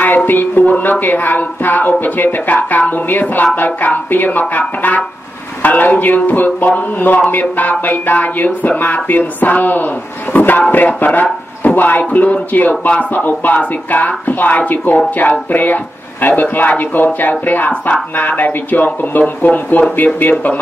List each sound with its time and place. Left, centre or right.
0.0 s music: left
10.3 s speech: left
10.7 s music: left
20.2 s speech: left